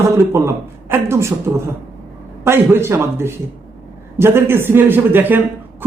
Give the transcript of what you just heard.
কথাগুলি বললাম একদম সত্য কথা, তাই হয়েছে আমাদের দেশে। যাদেরকে সিনিয়র হিসেবে দেখেন।